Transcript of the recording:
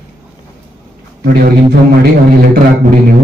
ನೋಡಿ, ಅವ್ರಿಗೆ ಇನ್ಫಾರ್ಮ್ ಮಾಡಿ, ಅವ್ರಿಗೆ ಲೆಟರ್ ಹಾಕ್ಬಿಡಿ ನೀವು.